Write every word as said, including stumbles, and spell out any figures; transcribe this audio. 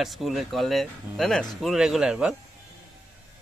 স্কুলে কলে, তাই না? স্কুল রেগুলার বল।